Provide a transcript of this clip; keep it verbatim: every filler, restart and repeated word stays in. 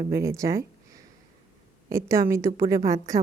বেড়ে যায়। এই তো আমি দুপুরে ভাত খাবো।